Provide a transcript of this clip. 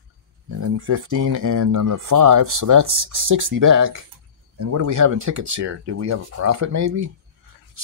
And then 15 and another 5. So that's 60 back. And what do we have in tickets here? Did we have a profit maybe?